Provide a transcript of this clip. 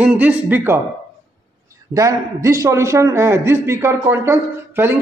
In this beaker. Then this solution, this beaker contains Fehling